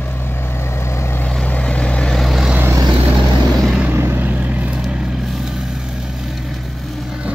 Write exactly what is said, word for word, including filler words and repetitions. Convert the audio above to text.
(no speech)